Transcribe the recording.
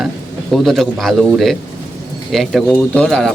কবুতরটা খুব ভালো উড়ে। এই একটা কবুতর আর।